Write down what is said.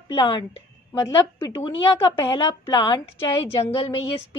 plant, मतलब petunia का पहला प्लांट, चाहे जंगल में ये